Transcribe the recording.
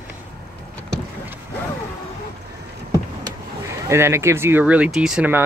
And then it gives you a really decent amount